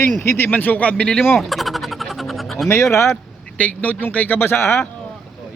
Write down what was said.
Hindi man suka ang binili mo. O Mayor ha, take note yung kay Kabasa ha.